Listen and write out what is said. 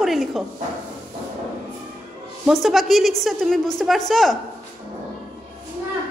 করে লিখো। মোস্তফা কি লিখছো তুমি বুঝতে পারছো? না।